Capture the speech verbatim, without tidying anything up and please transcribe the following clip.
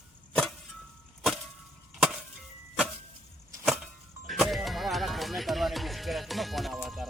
મારા હારા કોમે કરવાની બીજી કરે કોનો ફોન આવે તારો?